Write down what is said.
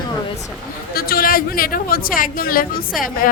রয়েছে। তো চলে আসবেন, এটা হচ্ছে একদম লেভেল।